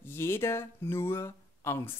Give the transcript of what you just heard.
Jeder nur Angst.